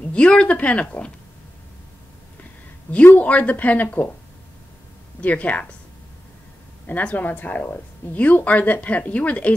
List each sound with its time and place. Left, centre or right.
0.1 s speech: left
3.2 s a woman's voice: left
5.2 s speech: left
6.9 s a woman's voice: left